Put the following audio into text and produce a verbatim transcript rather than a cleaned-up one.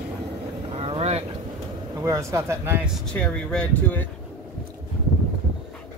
All right, where it's got that nice cherry red to it.